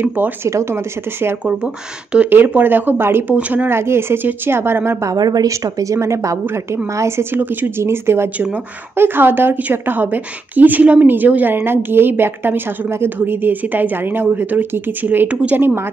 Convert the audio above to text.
পর সেটাও তোমাদের সাথে শেয়ার করব। তো এরপরে দেখো বাড়ি পৌঁছানোর আগে এসেছি হচ্ছে আবার আমার বাবার বাড়ির স্টপেজে, মানে বাবুরহাটে। মা এসেছিলো কিছু জিনিস দেওয়ার জন্য, ওই খাওয়া দাওয়ার কিছু একটা হবে, কী ছিল আমি নিজেও জানি না। গিয়েই ব্যাগটা আমি শাশুড়ি মাকে ধরিয়ে দিয়েছি, তাই জানি না ওর ভেতরে কী কী ছিল। এটুকু জানি মা।